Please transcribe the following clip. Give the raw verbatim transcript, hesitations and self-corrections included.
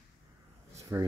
It's very